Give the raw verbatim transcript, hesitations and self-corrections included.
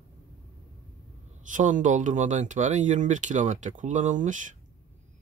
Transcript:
Son doldurmadan itibaren yirmi bir kilometre kullanılmış.